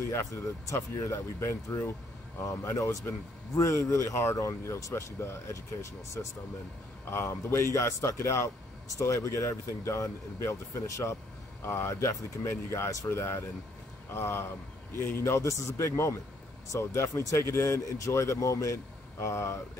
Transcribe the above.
After the tough year that we've been through, I know it's been really, really hard on, especially the educational system, and the way you guys stuck it out, still able to get everything done and be able to finish up. I definitely commend you guys for that. And this is a big moment. So definitely take it in, enjoy the moment.